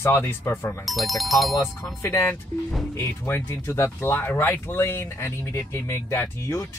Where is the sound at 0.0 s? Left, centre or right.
Left.